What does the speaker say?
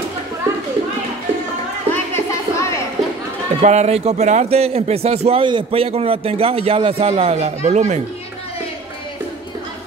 Para recuperarte, empezar suave y después ya cuando la tengas, ya la sala, el volumen.